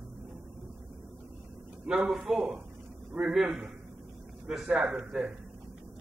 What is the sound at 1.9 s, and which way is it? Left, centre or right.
Speech, centre.